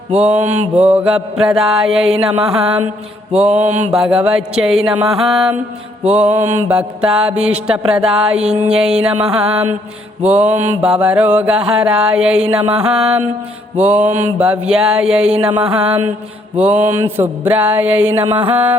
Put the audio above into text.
ఓం భోగప్రదాయై నమః. ఓం భగవత్యై నమః. ఓం భక్తాభీష్టప్రదాయిన్యై నమః. ఓం భవరోగహరాయై నమః. ఓం భవ్యాయై నమః. ఓం శుభ్రాయై నమః.